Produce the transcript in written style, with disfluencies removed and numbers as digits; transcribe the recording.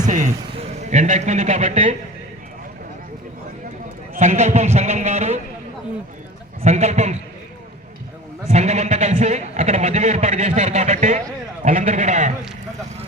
ఎండ ఎక్కువ ఉంది కాబట్టి సంకల్పం సంఘం గారు, సంకల్పం సంఘం అంతా కలిసి అక్కడ మద్యం ఏర్పాటు చేసినారు కాబట్టి వాళ్ళందరూ కూడా.